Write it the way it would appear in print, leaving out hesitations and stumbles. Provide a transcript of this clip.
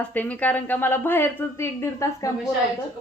असते मी, कारण का मला बाहेरच 1-1.5 तास काम पुरवतं.